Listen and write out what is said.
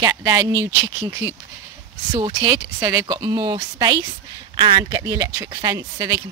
Get their new chicken coop sorted so they've got more space, and get the electric fence so they can